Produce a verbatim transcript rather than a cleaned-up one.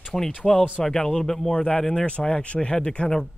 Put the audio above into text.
twenty twelve, so I've got a little bit more of that in there. So I actually had to kind of